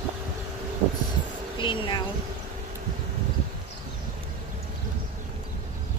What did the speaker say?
It's clean now.